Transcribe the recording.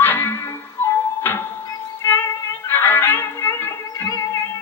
(no speech)